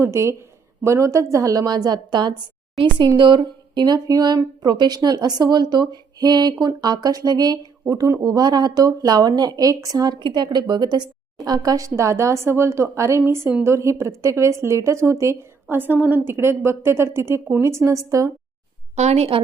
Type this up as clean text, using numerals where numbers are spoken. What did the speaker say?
होते, बनवतच झालं माझं आत्ताच. Miss Indore, enough, you am professional असं बोलतो. हे ऐकून आकाश लगे उठून उभा राहतो. लावण्या एकसारखी त्याकडे बघत असते. आकाश दादा असं बोलतो. अरे, मिस इंदोर ही प्रत्येक वेळेस लेटच होते असं म्हणून तिकडे बघते तर तिथे कुणीच नसतं आणि.